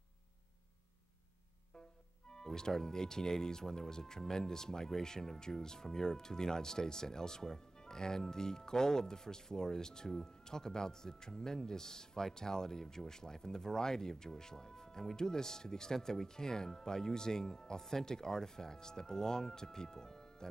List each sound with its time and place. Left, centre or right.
2.3 s speech: left